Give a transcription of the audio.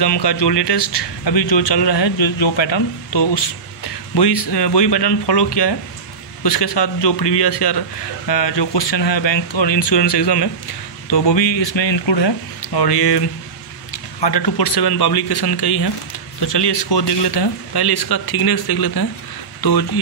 का जो लेटेस्ट अभी जो चल रहा है जो पैटर्न, तो वही पैटर्न फॉलो किया है। उसके साथ जो प्रीवियस ईयर जो क्वेश्चन है बैंक और इंश्योरेंस एग्ज़ाम में, तो वो भी इसमें इंक्लूड है। और ये Adda 247 publication का ही है। तो चलिए इसको देख लेते हैं। पहले इसका थिकनेस देख लेते हैं। तो।